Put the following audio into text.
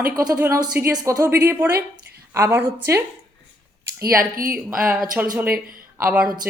অনেক কথা ধরে নাও সিরিয়াস কথাও বেরিয়ে পড়ে, আবার হচ্ছে ইয়ার্কি ছলে ছলে আবার হচ্ছে।